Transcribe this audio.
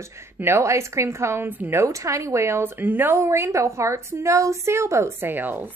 No ice cream cones, no tiny whales, no rainbow hearts, no sailboat sails.